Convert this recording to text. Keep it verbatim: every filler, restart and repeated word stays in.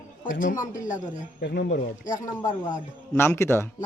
পশ্চিম আমটিল্লা ধরে। এক নম্বর ওয়ার্ড। এক নম্বর ওয়ার্ড। নাম কি তা?